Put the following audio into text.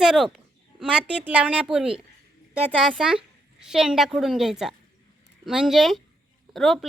रोप मातीत लावण्यापूर्वी त्याचा असा शेंडा खुडून घ्यायचा, म्हणजे रोप.